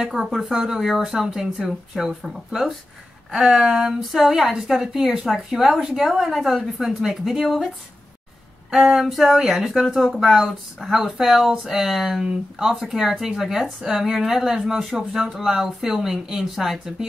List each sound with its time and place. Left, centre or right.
0.0 s a woman's voice: centre